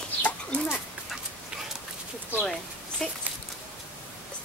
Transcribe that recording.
On your mat. Good boy. Sit.